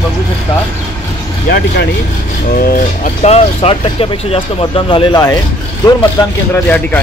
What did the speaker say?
बघू शकता या ठिकाणी आत्ता 60%पेक्षा जास्त मतदान झालेलं आहे. दोन मतदान केंद्रात या ठिकाणी.